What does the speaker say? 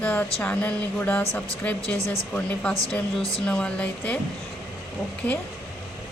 ఛానల్ని కూడా సబ్స్క్రైబ్ చేసేసుకోండి ఫస్ట్ టైం చూస్తున్న వాళ్ళైతే. ఓకే.